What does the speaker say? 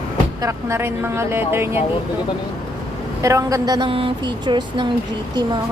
Crack na rin mga leather niya dito. Pero ang ganda ng features ng GT, mga.